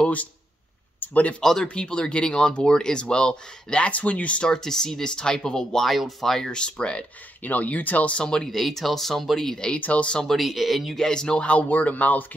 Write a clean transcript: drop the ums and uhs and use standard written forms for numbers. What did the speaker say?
But if other people are getting on board as well, that's when you start to see this type of a wildfire spread. You know, you tell somebody, they tell somebody, they tell somebody, and you guys know how word of mouth can